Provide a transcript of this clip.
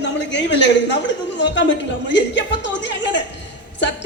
നമ്മൾ ഗെയിമല്ലേ കളിക്കുന്നത്, നമ്മളിതൊന്നും നോക്കാൻ പറ്റില്ല. നമ്മൾ എനിക്കപ്പം തോന്നി അങ്ങനെ. സത്യം.